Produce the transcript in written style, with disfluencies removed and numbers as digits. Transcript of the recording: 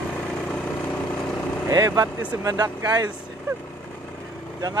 Hebat ni Sumandak, guys. Jangan